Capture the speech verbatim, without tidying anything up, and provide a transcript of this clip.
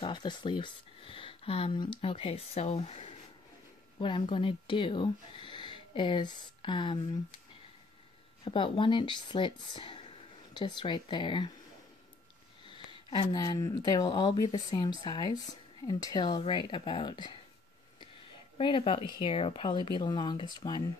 Off the sleeves. Um, okay, so what I'm gonna do is um, about one inch slits just right there, and then they will all be the same size until right about right about here will probably be the longest one.